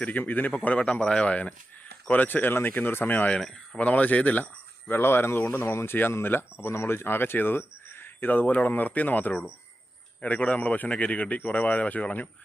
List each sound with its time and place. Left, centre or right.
0.0 s a man's voice: left
3.4 s speech: centre
3.8 s a man's voice: left
4.9 s a man's voice: left